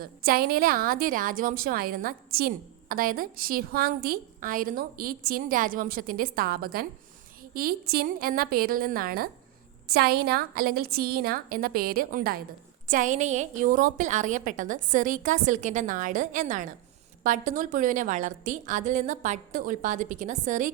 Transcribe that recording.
ചൈനയിലെ ആദ്യ രാജവംശമായിരുന്ന ചിൻ, അതായത് ഷിഹ്വാങ്ദി ആയിരുന്നു ഈ ചിൻ രാജവംശത്തിന്റെ സ്ഥാപകൻ. ഈ ചിൻ എന്ന പേരിൽ നിന്നാണ് ചൈന അല്ലെങ്കിൽ ചീന എന്ന പേര് ഉണ്ടായത്. ചൈനയെ യൂറോപ്പിൽ അറിയപ്പെട്ടത് സെറീക്ക സിൽക്കിന്റെ നാട് എന്നാണ്. പട്ടുനൂൽ പുഴുവിനെ വളർത്തി അതിൽ നിന്ന് പട്ട് ഉൽപ്പാദിപ്പിക്കുന്ന.